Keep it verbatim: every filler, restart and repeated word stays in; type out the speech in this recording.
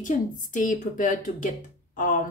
You can stay prepared to get um.